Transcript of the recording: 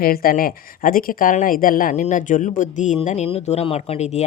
ಹೇಳ್ತಾನೆ. ಅದಕ್ಕೆ ಕಾರಣ ಇದಲ್ಲ, ನಿನ್ನ ಜೊಲ್ಲು ಬುದ್ಧಿಯಿಂದ ನೀನು ದೂರ ಮಾಡ್ಕೊಂಡಿದೀಯ.